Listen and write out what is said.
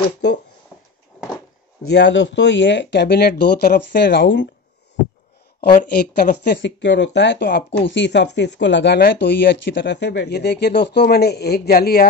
दोस्तों। जी हाँ दोस्तों, ये कैबिनेट दो तरफ से राउंड और एक तरफ से सिक्योर होता है, तो आपको उसी हिसाब से इसको लगाना है तो ये अच्छी तरह से बैठ। ये देखिए दोस्तों, मैंने एक जाली यहाँ।